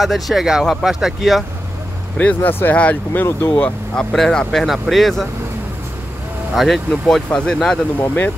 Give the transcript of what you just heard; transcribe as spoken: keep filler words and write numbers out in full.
De chegar. O rapaz tá aqui, ó, preso na serragem, comendo doa, a, a perna presa. A gente não pode fazer nada no momento.